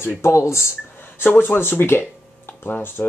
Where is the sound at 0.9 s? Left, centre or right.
Left.